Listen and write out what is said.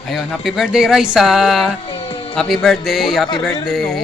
Ayun, happy birthday, Raisa! Happy birthday, happy birthday.